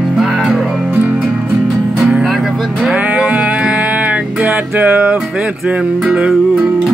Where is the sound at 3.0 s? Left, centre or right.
Right.